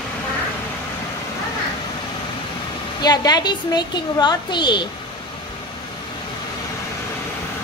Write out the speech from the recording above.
Yeah, Daddy's making roti.